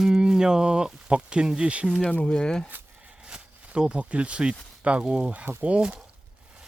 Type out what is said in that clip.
10년 벗긴 지 10년 후에 또 벗길 수 있다고 하고.